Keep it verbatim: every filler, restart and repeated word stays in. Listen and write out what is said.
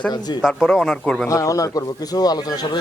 জি। তারপরে অনার করবেন। হ্যাঁ, অনার করবো কিছু আলোচনা সাপেক্ষে।